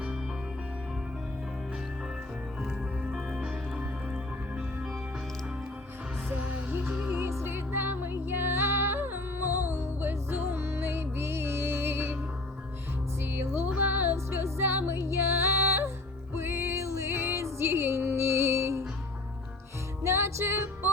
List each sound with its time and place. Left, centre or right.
3.2 s music: centre
3.8 s music: right
7.1 s music: right
7.4 s music: right
13.2 s music: right
14.7 s music: right
15.4 s female singing: right
16.3 s music: right
16.7 s music: right
17.2 s music: right
20.1 s music: right